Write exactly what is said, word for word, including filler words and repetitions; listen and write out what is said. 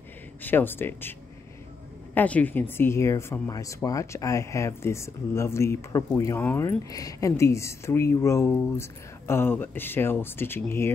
Shell stitch. As you can see here from my swatch, I have this lovely purple yarn and these three rows of shell stitching here.